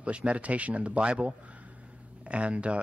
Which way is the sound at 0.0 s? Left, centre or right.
Right.